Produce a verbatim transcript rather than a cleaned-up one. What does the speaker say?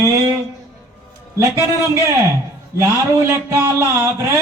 ಲೆಕ್ಕನ ನಮ್ಗೆ ಯಾರೂ ಲೆಕ್ಕ ಅಲ್ಲ. ಆದ್ರೆ.